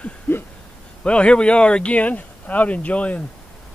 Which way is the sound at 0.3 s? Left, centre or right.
Left.